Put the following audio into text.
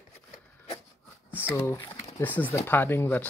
So this is the padding that